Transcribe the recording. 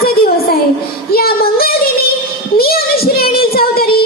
दिवस आहे. या मंगल दिनी मी अनुश्री अनिल चौधरी.